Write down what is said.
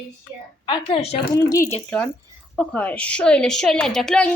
Arkadaşlar bunu giyecek lan. Bak şöyle şöyle yapacak lan.